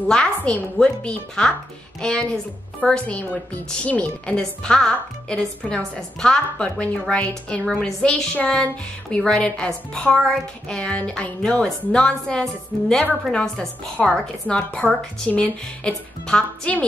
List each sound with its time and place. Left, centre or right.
0.1 s a woman's voice: centre